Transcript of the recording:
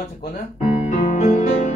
번째 거는.